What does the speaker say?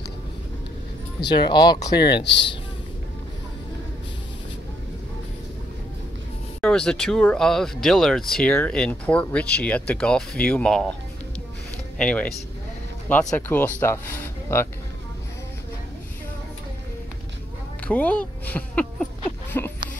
These are all clearance. There was a tour of Dillard's here in Port Richey at the Gulfview Mall. Anyways, lots of cool stuff. Look. Cool?